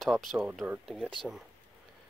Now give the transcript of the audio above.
Topsoil dirt to get some.